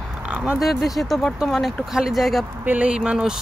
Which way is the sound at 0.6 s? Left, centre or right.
Centre.